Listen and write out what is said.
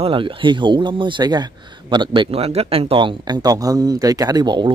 Nó là hy hữu lắm mới xảy ra, và đặc biệt nó rất an toàn, an toàn hơn kể cả đi bộ luôn.